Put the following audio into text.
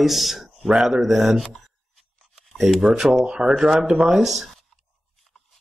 Rather than a virtual hard drive device.